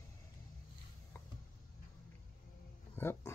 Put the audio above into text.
Yep.